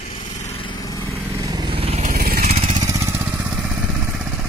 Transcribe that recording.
(no speech)